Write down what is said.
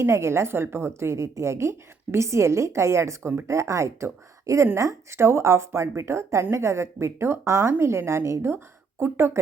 ಕ್ಲೀನಾಗೆಲ್ಲ ಸ್ವಲ್ಪ ಹೊತ್ತು ಈ ರೀತಿಯಾಗಿ ಬಿಸಿಯಲ್ಲಿ ಕೈ ಆಡಿಸ್ಕೊಂಡ್ಬಿಟ್ರೆ ಆಯಿತು. ಇದನ್ನು ಸ್ಟವ್ ಆಫ್ ಮಾಡಿಬಿಟ್ಟು ತಣ್ಣಗಾಗಕ್ಕೆ ಬಿಟ್ಟು ಆಮೇಲೆ ನಾನಿದು ಕುಟ್ಟೋ.